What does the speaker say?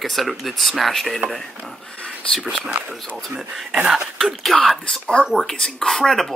I said, it's Smash Day today. Super Smash Bros. Ultimate. And good God, this artwork is incredible.